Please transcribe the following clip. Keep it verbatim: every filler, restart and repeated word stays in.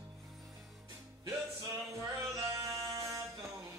It's a world I don't.